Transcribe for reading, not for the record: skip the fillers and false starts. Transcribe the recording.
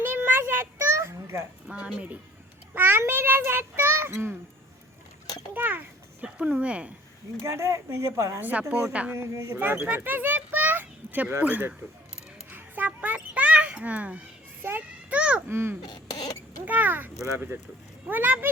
నిమ్మ చెట్టు. ఇంకా. మామిడి. మామిడి చెట్టు. ఇంకా. చెప్పు నువ్వే. ఇంకా అంటే మేము చెప్పాలి? సపోటా. సపోటా చెప్పు. చెప్పు. సపోటా చెట్టు. ఇంకా. గులాబీ చెట్టు. గులాబీ.